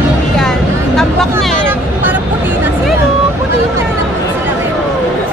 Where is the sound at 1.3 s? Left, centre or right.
Centre.